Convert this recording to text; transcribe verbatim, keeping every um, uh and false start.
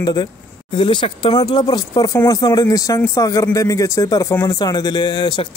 ഇതിൽ ശക്തമായിട്ടുള്ള പെർഫോമൻസ് നമ്മുടെ നിശാങ്ക് സാഗറിന്റെ മികച്ച പെർഫോമൻസ് ആണ് ഇതിൽ ശക്ത.